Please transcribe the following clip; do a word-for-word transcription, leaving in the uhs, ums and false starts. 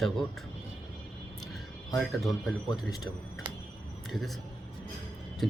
Vote, আর একটা দল পেল পঁয়ত্রিশটা ভোট, ঠিক আছে?